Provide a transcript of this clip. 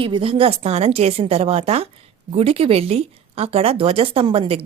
ఈ విధంగా స్నానం చేసిన తర్వాత గుడికి వెళ్ళి అక్కడ ధ్వజస్తంభం దగ్గర.